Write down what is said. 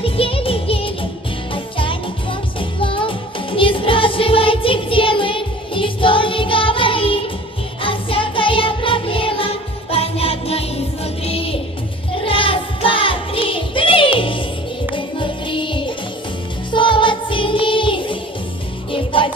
Еле-еле, а чайник вовсе плох. Не спрашивайте, где мы, ничто не говори, а всякая проблема понятна изнутри. Раз, два, три, три, и вы внутри. Что оценить и.